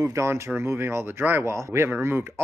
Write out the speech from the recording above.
Moved on to removing all the drywall. We haven't removed